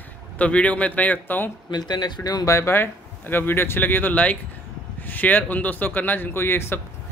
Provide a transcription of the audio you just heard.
तो वीडियो को मैं इतना ही रखता हूँ, मिलते हैं नेक्स्ट वीडियो में, बाय बाय। अगर वीडियो अच्छी लगी तो लाइक शेयर उन दोस्तों को करना जिनको ये सब।